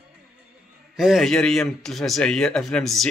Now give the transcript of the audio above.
ها هي ريام التلفازه، هي أفلام.